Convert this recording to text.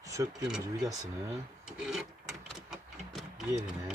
Söktüğümüz vidasını yerine.